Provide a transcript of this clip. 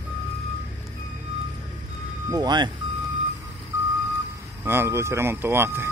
Буває. Нас будуть ремонтувати.